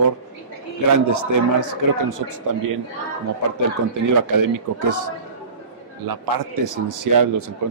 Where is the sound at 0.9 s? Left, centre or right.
Right.